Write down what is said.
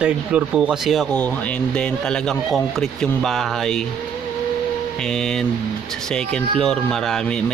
Third floor po kasi ako and then talagang concrete yung bahay. And sa second floor marami.